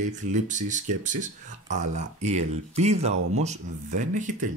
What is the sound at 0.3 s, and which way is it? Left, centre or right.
Speech, right.